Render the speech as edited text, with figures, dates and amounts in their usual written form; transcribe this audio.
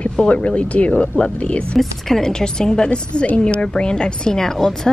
People really do love these. This is kind of interesting, but this is a newer brand I've seen at Ulta.